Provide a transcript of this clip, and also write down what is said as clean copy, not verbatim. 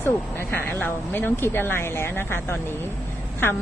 สุขนะคะ เราไม่ต้องคิดอะไรแล้วนะคะ ตอนนี้ทำ